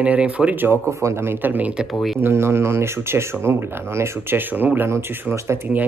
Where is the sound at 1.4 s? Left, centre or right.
Right.